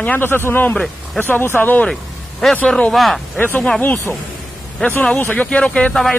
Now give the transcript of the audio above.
Dañándose su nombre, esos abusadores. Eso es robar, eso es un abuso. Es un abuso. Yo quiero que esta vaina.